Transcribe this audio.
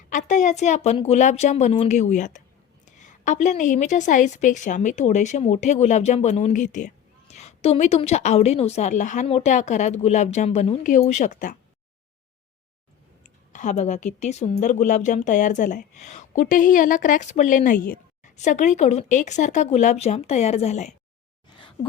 आता याचे आपण गुलाबजाम बनवून घेऊयात. आपल्या नेहमीच्या साईजपेक्षा मी थोडेसे मोठे गुलाबजाम बनवून घेते. तुम्ही तुमच्या आवडीनुसार लहान मोठ्या आकारात गुलाबजाम बनवून घेऊ शकता. हा बघा, किती सुंदर गुलाबजाम तयार झालाय. कुठेही याला क्रॅक्स पडले नाहीयेत. सगळीकडून एकसारखा गुलाबजाम तयार झालाय.